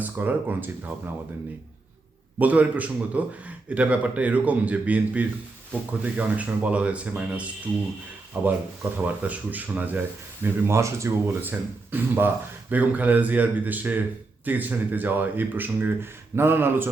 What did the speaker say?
করার কোনো চিন্তাভাবনা আমাদের নেই। বলতে পারি প্রসঙ্গত, এটা ব্যাপারটা এরকম যে বিএনপির পক্ষ থেকে অনেক সময় বলা হয়েছে -2, আবার কথাবার্তা সুর শোনা যায়, বিএনপির মহাসচিবও বলেছেন, বা বেগম খালেদা জিয়ার বিদেশে চিকিৎসা নিতে যাওয়া, এই প্রসঙ্গে নানান আলোচনা।